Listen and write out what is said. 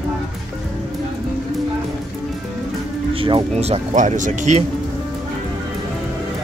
De alguns aquários aqui.